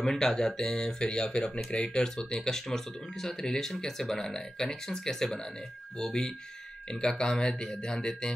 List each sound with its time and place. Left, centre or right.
0.0 s speech: centre